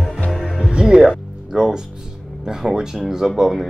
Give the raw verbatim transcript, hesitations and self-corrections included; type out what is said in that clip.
Yeah! Ghosts. Очень забавный.